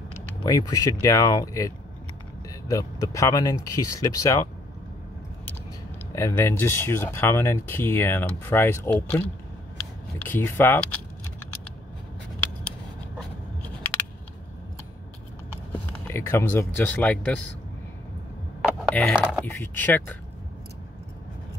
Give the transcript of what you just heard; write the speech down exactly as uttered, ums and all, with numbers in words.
When you push it down, it the, the permanent key slips out, and then just use the permanent key and um, prise open the key fob. It comes up just like this. And if you check